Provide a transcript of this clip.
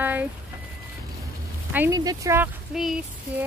I need the truck, please. Yeah.